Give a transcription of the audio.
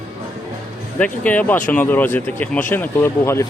Декілька я бачив на дорозі таких машин, коли був.